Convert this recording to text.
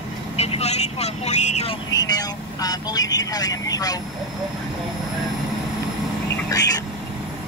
It's going to be for a 48-year-old female. I believe she's having a stroke.